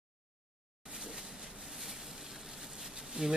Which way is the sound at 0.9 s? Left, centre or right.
Right.